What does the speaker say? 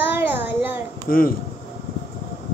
ळ, लळ.